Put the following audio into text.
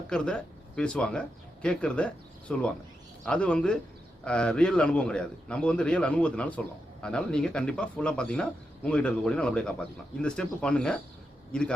பார்க்கறத பேசுவாங்க, கேட்குறத சொல்லுவாங்க. அது வந்து ரியல் அனுபவம் கிடையாது. நம்ம வந்து ரியல் அனுபவத்தினால சொல்கிறோம். அதனால் நீங்கள் கண்டிப்பாக ஃபுல்லாக பார்த்தீங்கன்னா உங்ககிட்ட இருக்கக்கூடிய நல்லபடியாக காப்பாற்றிக்கலாம். இந்த ஸ்டெப்பு பண்ணுங்கள். இதுக்கு.